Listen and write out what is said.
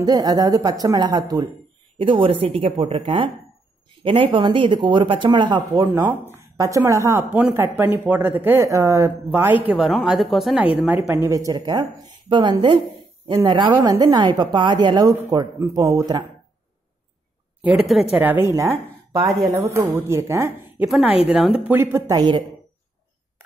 வந்து அதாவது பச்சை மிளகாத்தூள் இது ஒரு சிட்டிகை போட்டிருக்கேன். ஏன்னா இப்போ வந்து இதுக்கு ஒரு பச்சை மிளகா போடணும். பச்சை மிளகா அப்போன்னு கட் பண்ணி போடுறதுக்கு வாய்க்கு வரும். அதுக்கோசம் நான் இது மாதிரி பண்ணி வச்சுருக்கேன். இப்போ வந்து இந்த ரவை வந்து நான் இப்போ பாதி அளவுக்கு இப்போ ஊற்றுறேன். எடுத்து வச்ச ரவையில் பாதி அளவுக்கு ஊற்றிருக்கேன். இப்போ நான் இதில் வந்து புளிப்பு தயிர்.